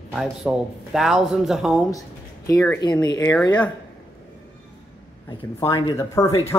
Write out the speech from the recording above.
I've sold thousands of homes here in the area. I can find you the perfect